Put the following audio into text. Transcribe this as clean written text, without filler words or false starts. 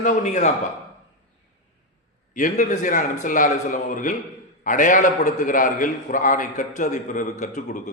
நீங்க தான்ப்பா என்று என்ன செய்யறாங்க நபி ஸல்லல்லாஹு அலைஹி வஸல்லம் அவர்கள் அடையாளப்படுத்துகிறார்கள். குர்ஆனை கற்று அதை பிறருக்கு கற்றுக் கொடுக்க.